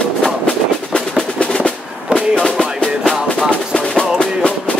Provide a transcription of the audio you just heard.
Looks complete. We arrived in Halifax, my Bobby.